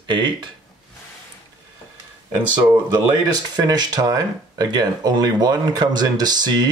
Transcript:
8. And so the latest finish time, again, only one comes into C.